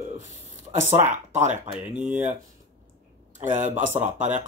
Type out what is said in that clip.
في أسرع طريقه، يعني بأسرع طريقه.